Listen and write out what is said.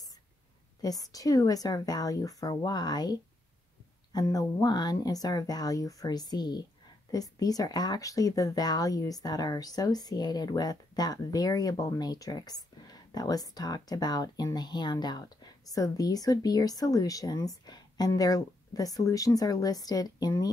This 2 is our value for y, and the 1 is our value for z. These are actually the values that are associated with that variable matrix that was talked about in the handout. So these would be your solutions, and the solutions are listed in the